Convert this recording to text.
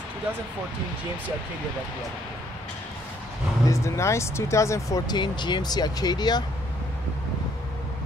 2014 GMC Acadia that we have. This is the nice 2014 GMC Acadia.